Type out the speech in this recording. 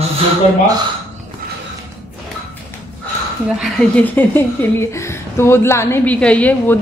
Joker mask ये लेने के लिए, तो वो लाने भी गई है, वो।